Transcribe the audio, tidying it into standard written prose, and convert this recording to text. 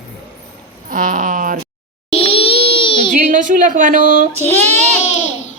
R. તો જીલનો શું લખવાનો?